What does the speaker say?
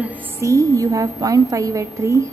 C, you have 0.583.